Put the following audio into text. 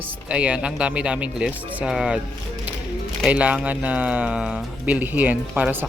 Ayan, ang dami-daming list sa kailangan na bilhin para sa